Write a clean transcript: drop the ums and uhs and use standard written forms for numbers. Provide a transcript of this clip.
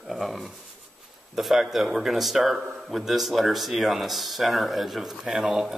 The fact that we're going to start with this letter C on the center edge of the panel.